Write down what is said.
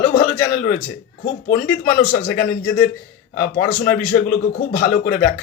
ভালো চ্যানেল রয়েছে, খুব পণ্ডিত মানুষরা সেখানে নিজেদের পড়াশোনার বিষয়গুলোকে খুব ভালো করে ব্যাখ্যা।